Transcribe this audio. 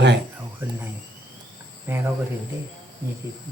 ให้ เอาขึ้นให้ แม่เขาก็ถือได้ 20